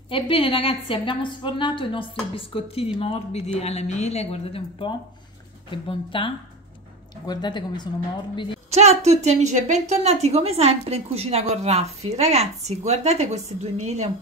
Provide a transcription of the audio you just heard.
Ebbene ragazzi, abbiamo sfornato i nostri biscottini morbidi alle mele, guardate un po' che bontà, guardate come sono morbidi. Ciao a tutti amici e bentornati come sempre in Cucina con Raffi. Ragazzi, guardate queste due mele un